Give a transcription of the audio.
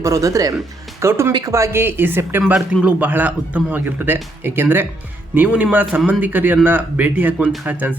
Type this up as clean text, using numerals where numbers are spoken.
ಬರೋದಾದರೆ, ಕೌಟುಂಬಿಕವಾಗಿ ಈ ಸೆಪ್ಟೆಂಬರ್ ತಿಂಗಳು ಬಹಳ ಉತ್ತಮವಾಗಿರ್ತದೆ. ಏಕೆಂದರೆ ನೀವು ನಿಮ್ಮ ಸಂಬಂಧಿಕರನ್ನು ಭೇಟಿಯಾಗುವಂತಹ ಚಾನ್ಸಸ್.